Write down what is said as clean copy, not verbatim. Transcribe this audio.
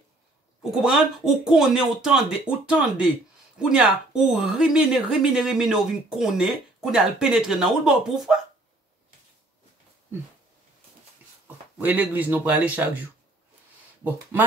Ou konprann? Ou konnen, ou tande, ou tande. Kounye a, ou rimine, rimine, rimine, ou vin konnen. Kounye a, l penetre nan ou, l ba w pouvwa. Wi, legliz nou prale chak jou. Bon.